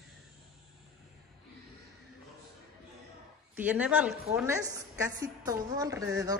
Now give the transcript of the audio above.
Tiene balcones casi todo alrededor.